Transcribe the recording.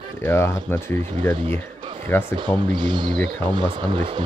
Er hat natürlich wieder die krasse Kombi, gegen die wir kaum was anrichten.